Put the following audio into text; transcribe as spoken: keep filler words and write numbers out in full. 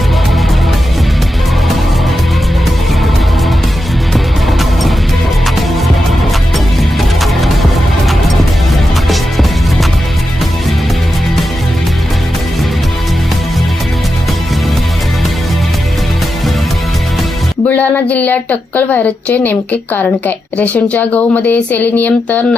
बुलढाणा जिल्ह्यात टक्कल व्हायरसचे नेमके कारण काय? रेशनच्या गहूमध्ये सेलेनियम तर?